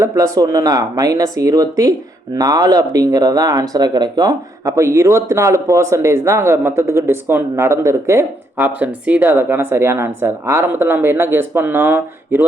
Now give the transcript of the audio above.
Plus 1னா minus 24 அப்படிங்கிறதான் ஆன்சராக கிடைக்கும். அப்போ 24% தான் அங்கே மொத்தத்துக்கு டிஸ்கவுண்ட் நடந்திருக்கு. ஆப்ஷன் சி தான் அதற்கான சரியான ஆன்சர். ஆரம்பத்தில் நம்ம என்ன கெஸ் பண்ணோம்?